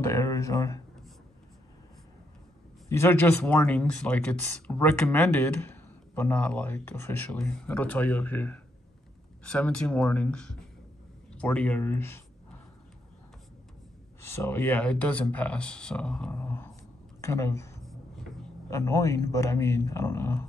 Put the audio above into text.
The errors are. These are just warnings, like it's recommended, but not like officially. It'll tell you up here. 17 warnings, 40 errors. So yeah, it doesn't pass. So I don't know. Kind of annoying, but I mean, I don't know.